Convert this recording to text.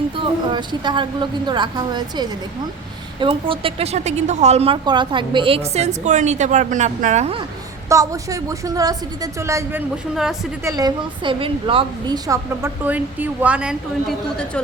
কিন্তু সীতাহারগুলো কিন্তু রাখা হয়েছে, এই যে দেখুন। এবং প্রত্যেকটার সাথে কিন্তু হলমার্ক করা থাকবে, এক্সচেঞ্জ করে নিতে পারবেন আপনারা। হ্যাঁ, তো অবশ্যই বসুন্ধরা সিটিতে চলে আসবেন। বসুন্ধরা সিটিতে level 7 block B shop number 21 and 22-তে চলে।